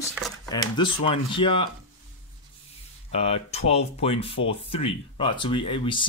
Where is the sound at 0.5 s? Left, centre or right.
Centre.